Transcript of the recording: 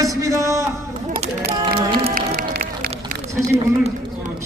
반갑습니다. 네, 오늘 사실 오늘.